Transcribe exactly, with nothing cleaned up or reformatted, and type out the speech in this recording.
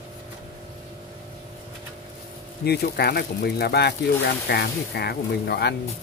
Như chỗ cá này của mình là ba ki lô gam cám thì cá của mình nó ăn.